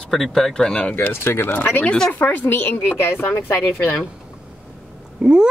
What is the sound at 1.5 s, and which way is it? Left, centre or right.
Speech, left.